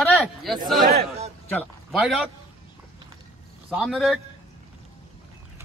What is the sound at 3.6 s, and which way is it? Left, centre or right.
Speech, centre.